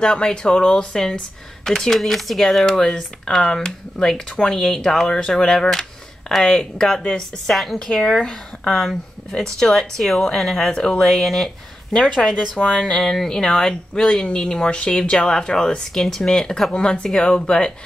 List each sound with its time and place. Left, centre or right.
0.0 s speech: centre
2.0 s speech: centre
2.4 s speech: centre
7.8 s speech: centre
10.7 s speech: left
11.1 s speech: centre
14.0 s speech: left